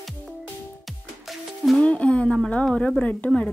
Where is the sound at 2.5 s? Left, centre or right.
Centre.